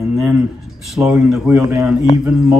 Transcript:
And then slowing the wheel down even more.